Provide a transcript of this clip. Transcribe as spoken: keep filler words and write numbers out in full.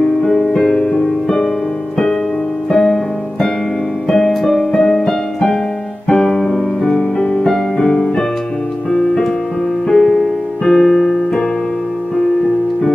(no speech)